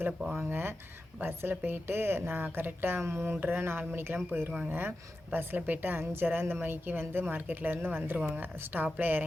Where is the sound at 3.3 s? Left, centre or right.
Right.